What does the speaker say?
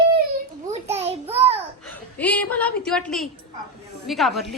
भूत आहे बघ. ए, मला भीती वाटली, मी घाबरली.